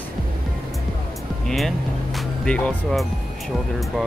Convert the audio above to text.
And they also have shoulder bag.